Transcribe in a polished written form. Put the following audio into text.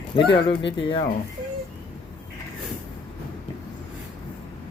นิดเดียวลูกนิดเดียว